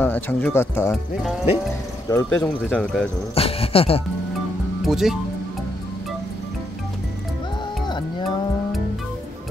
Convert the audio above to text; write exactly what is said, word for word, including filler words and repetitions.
장주 같아. 네? 네? 열 배 정도 되지 않을까요, 저는? 뭐지? 아, 안녕.